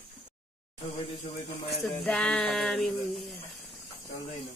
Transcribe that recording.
सबैले सबैको माया कस्तो दामी। चल्दैन।